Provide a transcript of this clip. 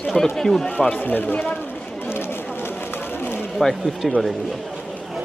ছোট cute purse মেয়েদের, 550 করে এগুলো।